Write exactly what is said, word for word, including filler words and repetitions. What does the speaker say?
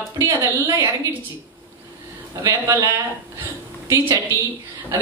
அப்படியே அதெல்லாம் இறங்கிடுச்சு. வேப்பலை, தீச்சட்டி அது.